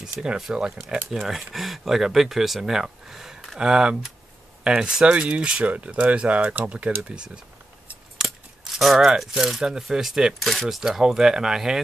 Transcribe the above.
You're going to feel like an, you know, like a big person now. And so you should. Those are complicated pieces. Alright, so we've done the first step, which was to hold that in our hand.